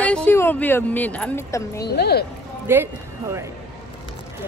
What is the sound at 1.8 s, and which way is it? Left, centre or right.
Speech, left.